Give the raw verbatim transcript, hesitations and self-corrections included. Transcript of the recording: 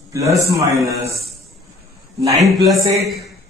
Plus minus nine plus eight.